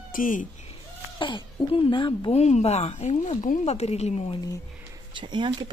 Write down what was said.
È una bomba, è una bomba per i limoni. Cioè, e anche per